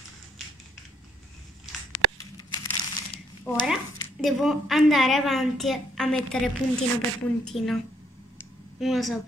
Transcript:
Ora devo andare avanti a mettere puntino per puntino, uno sopra.